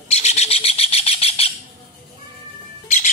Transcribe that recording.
(no speech)